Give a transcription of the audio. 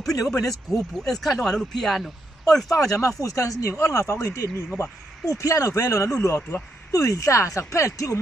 Kuphinde kube nesigubhu esikhandwe ngalolu phiyano olufaka nje amafutha isikhathi esiningi, olungafakwa izinto ey'ningi, ngoba uphiyano vele lona lulodwa luyinhlahla kuphela, lidinga.